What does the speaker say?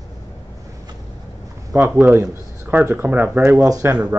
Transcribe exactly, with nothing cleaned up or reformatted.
Buck Williams. These cards are coming out very well centered.